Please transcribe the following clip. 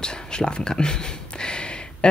schlafen kann.